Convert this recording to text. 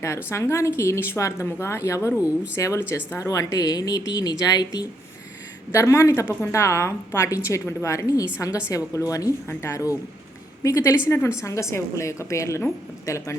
సంఘానికి నిస్వార్థముగా ఎవరు సేవలు చేస్తారు అంటే నీతి, నిజాయితీ, ధర్మాన్ని తప్పకుండా పాటించేటువంటి వారిని సంఘ సేవకులు అని అంటారు. మీకు తెలిసినటువంటి సంఘ సేవకుల యొక్క పేర్లను తెలపండి.